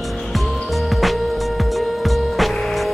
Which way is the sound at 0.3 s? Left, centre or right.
Centre.